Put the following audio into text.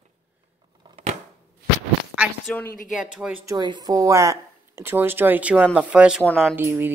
I still need to get Toy Story 4, Toy Story 2, and the first one on DVD.